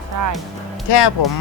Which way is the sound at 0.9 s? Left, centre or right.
Left.